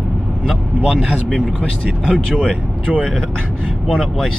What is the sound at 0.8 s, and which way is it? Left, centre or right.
Speech, centre.